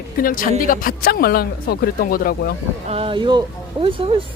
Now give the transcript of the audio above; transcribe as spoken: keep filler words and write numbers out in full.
그냥 잔디가 바짝 말라서 그랬던 거더라고요. 아, 이거 horse horse.